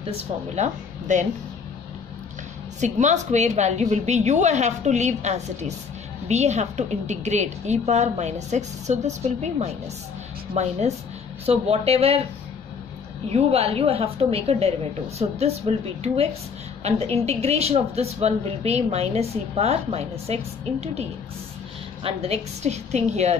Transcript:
This formula, then sigma square value will be u I have to leave as it is, v I have to integrate e power minus x, so this will be minus minus, so whatever u value I have to make a derivative, so this will be 2x, and the integration of this one will be minus e power minus x into dx. And the next thing here